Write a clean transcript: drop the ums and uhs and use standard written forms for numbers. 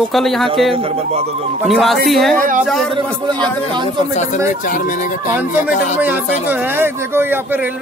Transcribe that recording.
Local यहाँ के निवासी हैं। 500 मीटर में 4 महीने का 500 मीटर में यहाँ पे जो है, देखो यहाँ पे रेलवे।